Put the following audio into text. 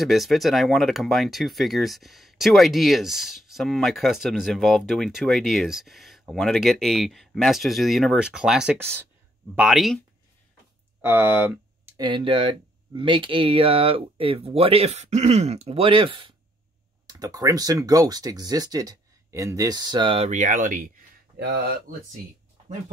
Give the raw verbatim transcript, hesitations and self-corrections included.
To Misfits, and I wanted to combine two figures, two ideas. Some of my customs involved doing two ideas. I wanted to get a Masters of the Universe Classics body, uh, and uh, make a, uh, if what if, what if the Crimson Ghost existed in this uh, reality? Uh, let's see. Let me